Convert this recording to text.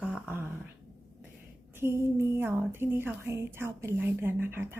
ก็ที่นี่เขาให้เช่าเป็นรายเดือนนะคะ